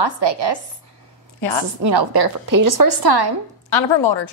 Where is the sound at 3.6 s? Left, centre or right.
Left.